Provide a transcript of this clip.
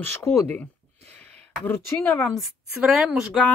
Škodi. Vročina vam cvre možgane.